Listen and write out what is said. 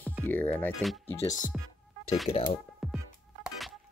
here, and I think you just take it out.